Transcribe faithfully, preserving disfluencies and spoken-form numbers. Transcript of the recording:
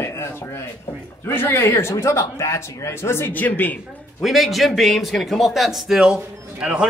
That's right. So we got here. So we talk about batching, right? So let's say Jim Beam. We make Jim Beam. It's going to come off that still at one hundred.